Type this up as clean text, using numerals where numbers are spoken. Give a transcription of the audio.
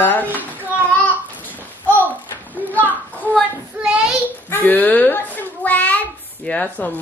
We got cornflakes. Good. We got some bread. Yeah, some.